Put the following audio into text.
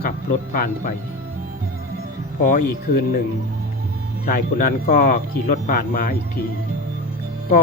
ขับรถผ่านไป พออีกคืนหนึ่ง ชายคนนั้นก็ขี่รถผ่านมาอีกที